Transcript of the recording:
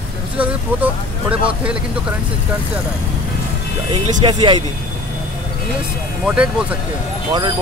History वो तो थोड़े बहुत थे, लेकिन जो करंट से ज़्यादा है। इंग्लिश कैसी आई थी? इंग्लिश मॉडरेट बोल सकते हैं। मॉडरेट।